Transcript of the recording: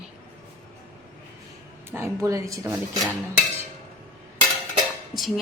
আমি বলে দিচ্ছি তোমাদের কি রান্না হচ্ছে। ঝিঙে।